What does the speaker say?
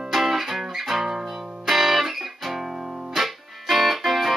(no speech)